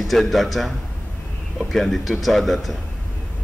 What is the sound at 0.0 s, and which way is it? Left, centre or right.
Speech, centre.